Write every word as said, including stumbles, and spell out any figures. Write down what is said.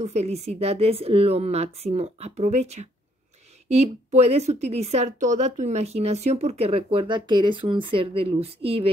Tu felicidad es lo máximo. Aprovecha. Y puedes utilizar toda tu imaginación porque recuerda que eres un ser de luz y ve.